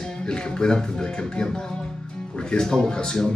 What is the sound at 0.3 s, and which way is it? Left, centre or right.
Speech, centre.